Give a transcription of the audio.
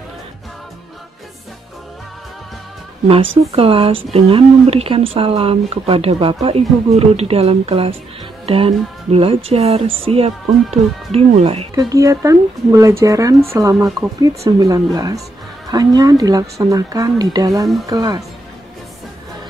Masuk kelas dengan memberikan salam kepada Bapak Ibu guru di dalam kelas dan belajar siap untuk dimulai. Kegiatan pembelajaran selama COVID-19 hanya dilaksanakan di dalam kelas.